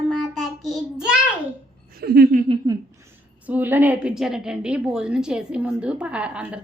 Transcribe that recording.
మాతాకి జై. స్కూల్లో నేర్పించారటండి, భోజనం చేసే ముందు అందరి.